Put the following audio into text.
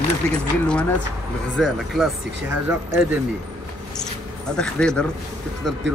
الناس اللي كتبغي اللوانات الغزالة كلاسيك، شي حاجة ادميه. هذا خضيضر تقدر دير.